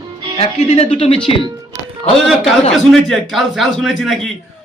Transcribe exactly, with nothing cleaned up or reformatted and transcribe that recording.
একই দিনে দুটো মিছিল। অথচ কালকে শুনেছি, কাল কাল শুনেছি নাকি।